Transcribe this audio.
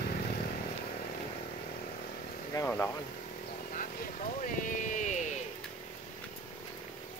Cái màu đỏ.